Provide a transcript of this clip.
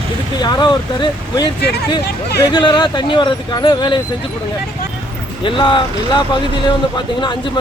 இதுக்கு யாரோ ஒருத்தர் முயற்சி எடுத்து ரெகுலராக தண்ணி வர்றதுக்கான வேலையை செஞ்சு கொடுங்க. எல்லா பகுதியிலையும் வந்து பார்த்தீங்கன்னா 5.